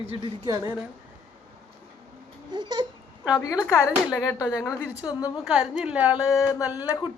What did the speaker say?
ിരിക്കുകയാണ് ഞാൻ. അബികൾ കരഞ്ഞില്ല കേട്ടോ, ഞങ്ങൾ തിരിച്ചു വന്നപ്പോൾ കരഞ്ഞില്ല. ആള് നല്ല കുട്ടി.